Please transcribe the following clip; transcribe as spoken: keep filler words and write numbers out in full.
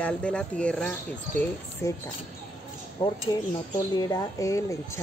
De la tierra esté seca, porque no tolera el encharco.